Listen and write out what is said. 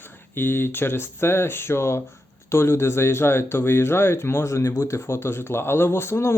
І через те, що то люди заїжджають, то виїжджають, може не бути фото житла. Але в основному.